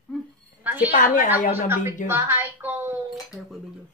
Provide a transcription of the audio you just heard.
Si Pani ayaw ng video. Bahay ko. Ayaw ko i-video.